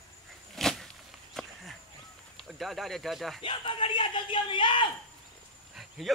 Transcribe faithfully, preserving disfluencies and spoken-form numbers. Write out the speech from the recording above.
दादा रे दादा। यो बगड़िया जल्दी आओ ना यार। यो।